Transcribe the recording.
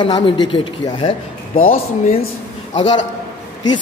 नाम इंडिकेट किया है। बॉस मीन्स अगर 30।